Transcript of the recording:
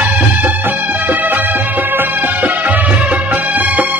(no speech)